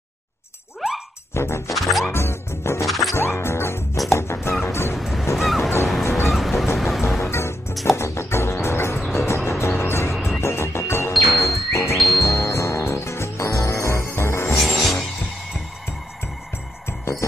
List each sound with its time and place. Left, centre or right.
0.7 s music: centre
1.3 s music: left
1.7 s music: centre
2.1 s music: left
2.9 s music: centre
3.2 s music: left
4.9 s music: centre
6.0 s music: left
6.3 s music: centre
7.2 s music: left
10.1 s music: centre
10.4 s music: left
14.6 s music: centre